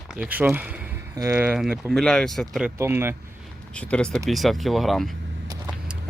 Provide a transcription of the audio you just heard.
Якщо не помиляюся, 3 тонни 450 кг.